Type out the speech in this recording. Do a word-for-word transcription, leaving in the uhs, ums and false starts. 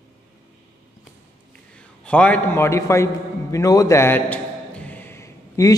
How it modify? We know that each.